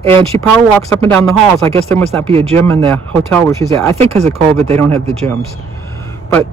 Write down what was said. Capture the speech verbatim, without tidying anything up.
And she power walks up and down the halls. I guess there must not be a gym in the hotel where she's at. I think 'cause of COVID, they don't have the gyms. But